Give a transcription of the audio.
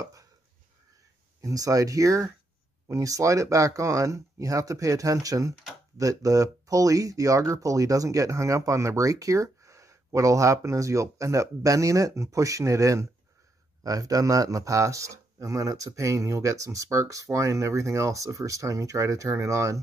Inside here, when you slide it back on, you have to pay attention that the pulley, the auger pulley, doesn't get hung up on the brake here. What'll happen is you'll end up bending it and pushing it in. I've done that in the past, and then it's a pain. You'll get some sparks flying and everything else the first time you try to turn it on.